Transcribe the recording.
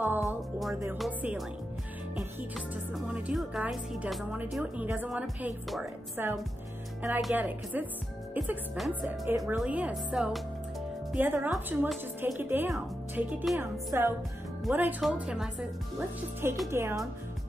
Wall or the whole ceiling. And he just doesn't want to do it, guys. He doesn't want to do it, and he doesn't want to pay for it. So, and I get it, because it's expensive. It really is. So the other option was just take it down, take it down. So what I told him, I said, let's just take it down.